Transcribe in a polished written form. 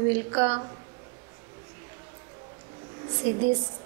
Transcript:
Welcome. See this.